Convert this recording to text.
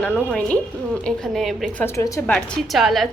বানানো হয়নি। এখানে ব্রেকফাস্ট রয়েছে, বাড়ছি চাল।